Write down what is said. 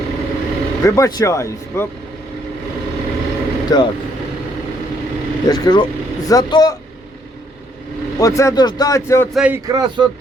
Вибачаюсь. Так. Я ж кажу, зато оце дождаться оцеї красоти.